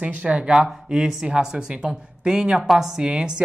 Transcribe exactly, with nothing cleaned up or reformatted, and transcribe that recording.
Enxergar esse raciocínio. Então, tenha paciência.